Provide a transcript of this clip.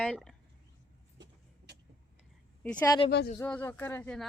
એ સારે બાજુ જો જો કરે છે ને.